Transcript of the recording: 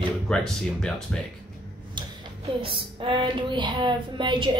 It was great to see him bounce back. Yes, and we have major